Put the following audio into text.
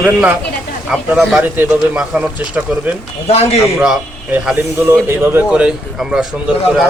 না, আপনারা বাড়িতে এভাবে মাখানোর চেষ্টা করবেন। আমরা এই হালিমগুলো এইভাবে করে আমরা সুন্দর করে।